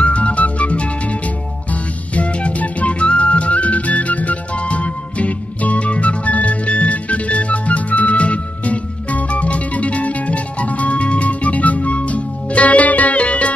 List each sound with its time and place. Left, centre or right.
0.0 s music: left